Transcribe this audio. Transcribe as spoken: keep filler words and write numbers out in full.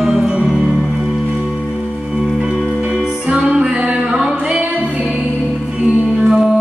Somewhere only we know.